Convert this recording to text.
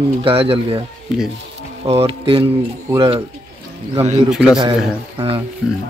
गाय जल गया जी और 3 पूरा गंभीर रूप से घायल है। हाँ।